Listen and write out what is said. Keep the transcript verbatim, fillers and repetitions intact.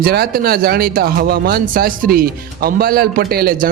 ગુજરાતના જાણીતા હવામાન શાસ્ત્રી અંબાલાલ પટેલે.